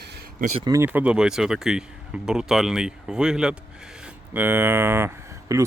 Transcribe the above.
Значить, мені подобається такий брутальний вигляд. Плюс.